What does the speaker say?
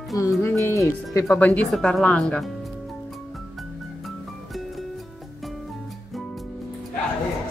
Neįeisiu. Tai pabandysiu per langą.